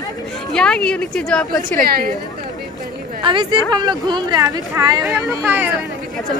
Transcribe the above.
यहाँ की यूनिक चीज़ जो आपको अच्छी लगती है? अभी सिर्फ हम लोग घूम रहे हैं, अभी खाए हुए नहीं हैं। अच्छा।